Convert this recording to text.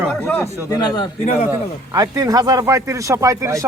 আর 3000, 3500, 3500।